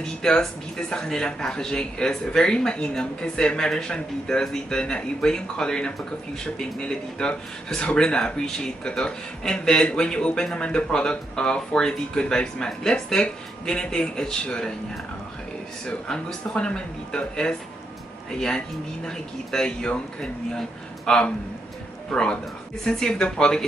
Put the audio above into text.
Details dito sa kanilang packaging is very mainam kasi meron siyang details dito na iba yung color ng pagka-fuchsia pink nila dito. So, sobrang na-appreciate ko to. And then, when you open naman the product for the Good Vibes Matte Lipstick, ganito yung itsura niya. Okay, so ang gusto ko naman dito is, ayan, hindi nakikita yung kanyang product. Since if the product